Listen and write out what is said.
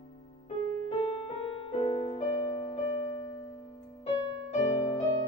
(no speech)